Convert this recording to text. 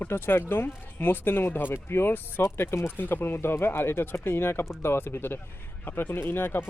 কাপড়টা হচ্ছে একদম মসলিনের মধ্যে হবে, পিওর সফট একটা মসলিন কাপড়ের মধ্যে হবে। আর এটা হচ্ছে আপনি ইনার কাপড় দেওয়া আছে ভিতরে, আপনার কোনো ইনার কাপড়।